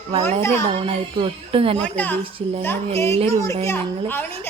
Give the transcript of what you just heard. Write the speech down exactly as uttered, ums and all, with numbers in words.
വളരെ ഡൗൺ ആയിപ്പോയി. ഒട്ടും തന്നെ പ്രതീക്ഷിച്ചില്ല. ഞാൻ എല്ലാവരും ഉണ്ടായി. ഞങ്ങൾ.